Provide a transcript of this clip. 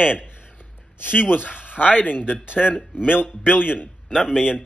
And she was hiding the 10 billion, not million,